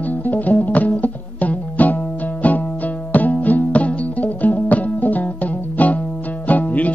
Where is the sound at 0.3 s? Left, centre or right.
Left.